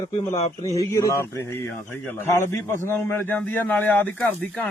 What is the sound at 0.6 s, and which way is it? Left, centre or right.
Speech, left.